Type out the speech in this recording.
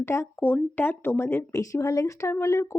কোনটা তোমাদের বেশি ভালো লাগে স্টার মলের?